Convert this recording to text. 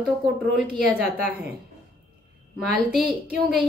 को ट्रोल किया जाता है। मालती क्यों गई?